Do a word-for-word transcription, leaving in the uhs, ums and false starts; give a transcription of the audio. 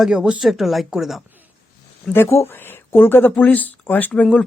লাগে অবশ্যই একটা লাইক করে দাও। দেখো, কলকাতা পুলিশ, ওয়েস্ট বেঙ্গল।